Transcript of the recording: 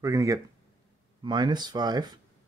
We're going to get minus 5.